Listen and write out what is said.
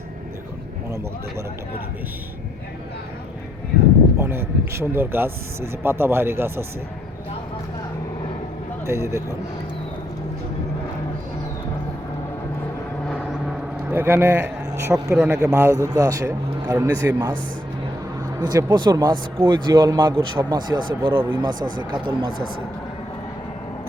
দেখুন মনোমুগ্ধকর একটা পরিবেশ, অনেক সুন্দর গাছ, এই যে পাতাবাহারি গাছ আছে, এই যে দেখুন। এখানে শখ করে অনেকে মাছ ধরতে আসে, কারণ নিচে মাছ, নিচে প্রচুর মাছ, কই, জিওল, মাগুর সব মাছই আছে, বড় রুই মাছ আছে, কাতল মাছ আছে।